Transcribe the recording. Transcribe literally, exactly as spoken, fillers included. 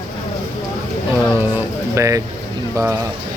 Bag বা।